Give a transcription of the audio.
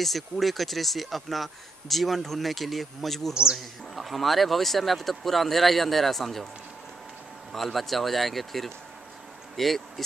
से कूड़े कचरे से अपना जीवन ढूंढने के लिए मजबूर हो रहे हैं। हमारे भविष्य में अब तो पूरा अंधेरा ही अंधेरा समझो, बाल बच्चा हो जाएंगे फिर ये।